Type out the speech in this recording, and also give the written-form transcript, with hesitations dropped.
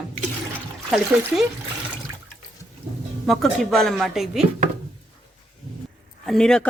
కలిపేసి మొక్కకి ఇవ్వాలన్నమాట. ఇవి అన్ని రకాల.